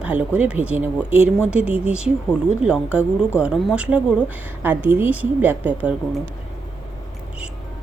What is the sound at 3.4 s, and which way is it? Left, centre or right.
Speech, centre.